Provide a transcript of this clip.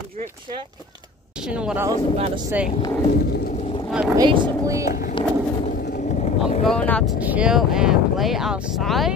Drip check. What I was about to say. But basically, I'm going out to chill and play outside.